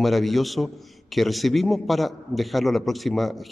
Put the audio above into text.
Maravilloso que recibimos para dejarlo a la próxima.